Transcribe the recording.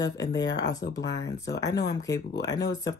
And they are also blind. So I know I'm capable. I know it's something.